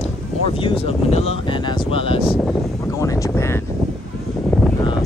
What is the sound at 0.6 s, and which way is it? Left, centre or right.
Speech, left.